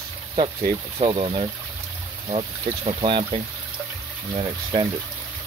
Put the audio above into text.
Duct tape, it's held on there. I'll have to fix my clamping and then extend it.